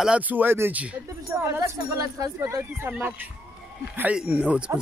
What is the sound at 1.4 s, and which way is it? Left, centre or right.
Speech, right.